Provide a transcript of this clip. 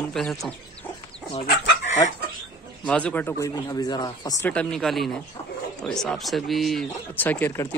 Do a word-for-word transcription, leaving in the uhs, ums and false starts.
पे है तो बाजू हट बाजू कटो कोई भी नहीं। अभी ज़रा फर्स्ट टाइम निकाली इन्हें तो हिसाब से भी अच्छा केयर करती।